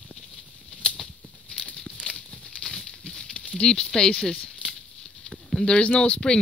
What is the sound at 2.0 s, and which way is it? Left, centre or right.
Crumpling, centre.